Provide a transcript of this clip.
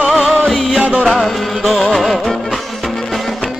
Adorando.